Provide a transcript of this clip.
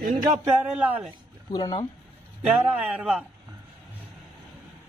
इनका प्यारे लाल है। पूरा नाम? प्यारा अहिरवार।